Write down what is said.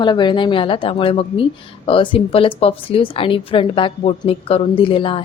मला वेळ नाही मिळाला, त्यामुळे मग मी सिम्पलच पफ स्लीव्ज आणि front back boat neck करून दिलेला आहे.